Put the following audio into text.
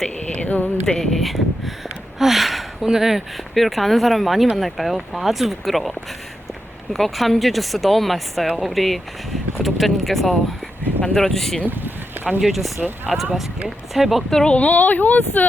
네, 네. 아, 오늘 왜 이렇게 아는 사람 많이 만날까요? 아주 부끄러워. 이거 감귤 주스 너무 맛있어요. 우리 구독자님께서 만들어주신 감귤 주스 아주 맛있게 잘 먹도록. 어머, 효원스.